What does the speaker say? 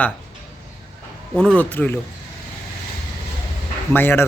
অনুরোধ রইল মাইয়াডার।